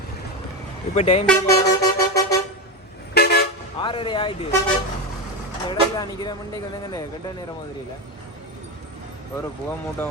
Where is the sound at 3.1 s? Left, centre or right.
Left.